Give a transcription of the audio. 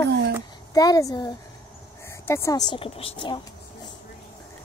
That's not a sugar bush deal.